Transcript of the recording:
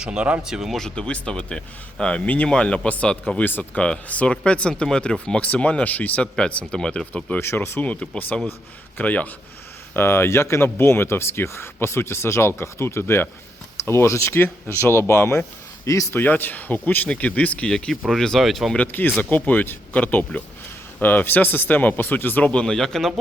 Що на рамці ви можете виставити мінімальна посадка, висадка 45 см, максимальна 65 см, тобто якщо розсунути по самих краях. Як і на бометовських, по суті, сажалках, тут іде ложечки з жолобами і стоять окучники, диски, які прорізають вам рядки і закопують картоплю. Вся система, по суті, зроблена як і на